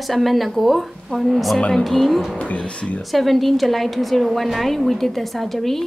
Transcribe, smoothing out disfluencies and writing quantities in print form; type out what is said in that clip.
A month ago, on 17 July 2019, we did the surgery.